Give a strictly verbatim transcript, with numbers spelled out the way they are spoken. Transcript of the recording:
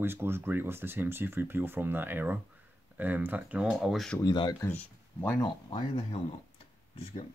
Always goes great with the same C three P O from that era. Um, in fact, you know what? I will show you that because why not? Why the hell not? Just get.